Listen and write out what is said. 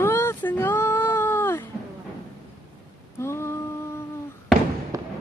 ー、すごーい。おー。